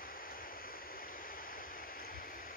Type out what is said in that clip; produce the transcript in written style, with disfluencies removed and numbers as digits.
(no speech)